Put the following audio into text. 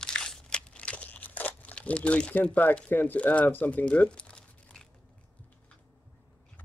Usually 10 pack tend to have something good.